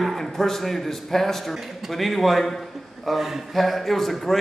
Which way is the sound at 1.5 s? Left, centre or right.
Centre.